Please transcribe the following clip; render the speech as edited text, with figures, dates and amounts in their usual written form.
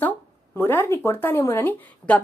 మురారిని కొడతానేమోనని.